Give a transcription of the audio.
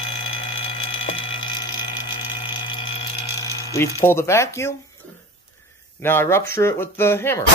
We've pulled the vacuum. Now I rupture it with the hammer.